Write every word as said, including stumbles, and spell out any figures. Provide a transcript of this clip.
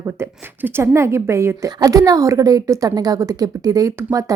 ಆಗುತ್ತೆ. ಸೊ ಚೆನ್ನಾಗಿ ಬೇಯುತ್ತೆ. ಅದನ್ನು ಹೊರಗಡೆ ಇಟ್ಟು ತಣ್ಣಗಾಗೋದಕ್ಕೆ ಬಿಟ್ಟಿದೆ. ತುಂಬ.